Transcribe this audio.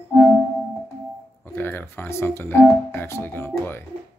Okay, I gotta find something that actually gonna play.